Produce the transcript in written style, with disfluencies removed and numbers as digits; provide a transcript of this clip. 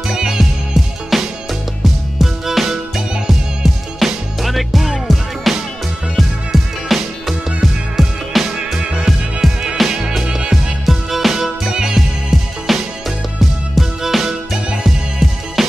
Sonic Boom!